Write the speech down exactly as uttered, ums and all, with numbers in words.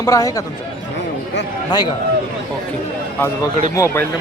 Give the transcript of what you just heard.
Number आहे का तुमचा? नाही का? Okay, आजोबाकडे mobile.